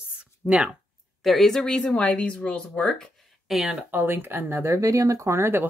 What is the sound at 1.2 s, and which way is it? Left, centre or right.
Speech, centre.